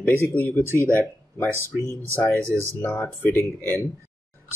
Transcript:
Basically, you could see that my screen size is not fitting in.